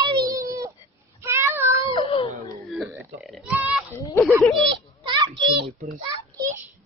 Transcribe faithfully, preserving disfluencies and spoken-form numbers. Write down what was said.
Hello. Hello. Pičo, môj prst.